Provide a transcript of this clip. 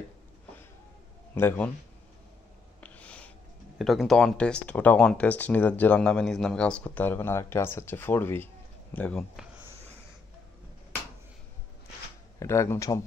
দেখুন, এটা কিন্তু অন টেস্ট, ওটা অন টেস্ট, নিজের জেলার নামে নিজ নামে কাজ করতে পারবেন। আর একটি আছে হচ্ছে 4V, দেখুন এটা একদম সম্পূর্ণ।